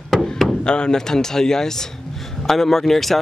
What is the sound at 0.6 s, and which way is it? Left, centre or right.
Speech, left.